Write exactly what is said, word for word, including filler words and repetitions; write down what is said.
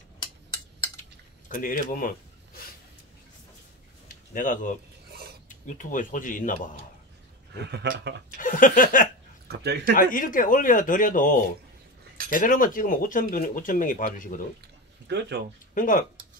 근데 이래 보면 내가 그 유튜브에 소질이 있나 봐. 갑자기? 아, 이렇게 올려드려도 제대로만 찍으면 오천 분, 오천 명이 봐주시거든. 그렇죠. 그러니까.